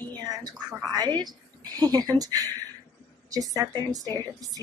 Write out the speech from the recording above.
and cried and just sat there and stared at the